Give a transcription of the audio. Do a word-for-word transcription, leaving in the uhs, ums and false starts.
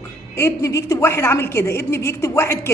ابني بيكتب واحد عامل كده، ابني بيكتب واحد كده.